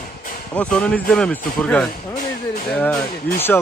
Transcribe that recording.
Ama sonunu izlememişsin Furkan. Onu da izleriz. Ya, inşallah.